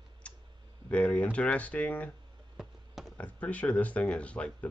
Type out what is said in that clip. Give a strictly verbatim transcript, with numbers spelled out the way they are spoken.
Very interesting. I'm pretty sure this thing is like the